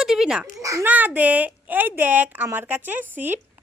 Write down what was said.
দিবি না? না দে। এই দেখ আমার কাছে ছিপ।